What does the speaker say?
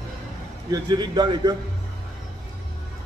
Il y a du riz dedans, les gars.